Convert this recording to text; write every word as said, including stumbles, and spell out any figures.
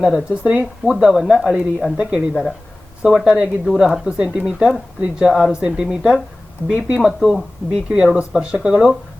ರಚಿಸ್ರಿ, ಉದ್ದವನ್ನು ಅಳಿರಿ ಅಂತ ಕೇಳಿದ್ದಾರೆ. ಸೊ ಒಟ್ಟಾರೆಯಾಗಿ ದೂರ ಹತ್ತು ಸೆಂಟಿಮೀಟರ್, ತ್ರಿಜ್ಯ ಆರು centimetre, B P ಮತ್ತು ಬಿ ಕ್ಯೂ ಎರಡು ಸ್ಪರ್ಶಕಗಳು.